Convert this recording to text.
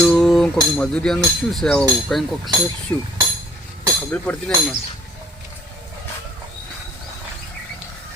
કોઈક મજૂરિયાનું શું છે આવું કંઈ કોઈક છે શું તો ખબર પડતી નહીં મને.